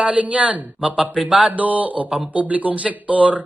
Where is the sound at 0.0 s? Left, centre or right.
Right.